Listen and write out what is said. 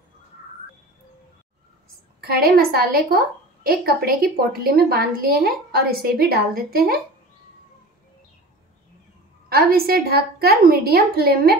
खड़े मसाले को एक कपड़े की पोटली में बांध लिए हैं और इसे भी डाल देते हैं। अब इसे ढककर मीडियम फ्लेम में।